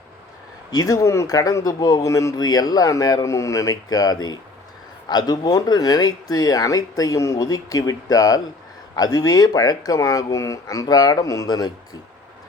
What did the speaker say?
இதுவும் கடந்து போகும் என்று எல்லா நேரமும் நினைக்காதே. அதுபோன்று நினைத்து அனைத்தையும் ஒதுக்கிவிட்டால் அதுவே பழக்கமாகும் அன்றாடம் உந்தனுக்கு.